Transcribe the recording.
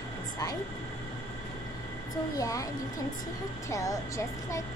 Inside. So yeah, and you can see her tail just like